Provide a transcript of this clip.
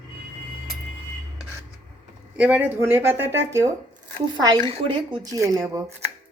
এবারে ধনে পাতাটাকেও খুব ফাইন করে কুচিয়ে নেব।